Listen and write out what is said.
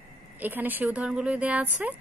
এখানে সেই উদাহরণগুলোই দেওয়া আছে।